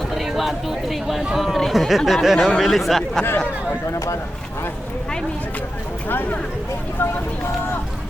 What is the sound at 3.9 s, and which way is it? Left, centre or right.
Speech, left.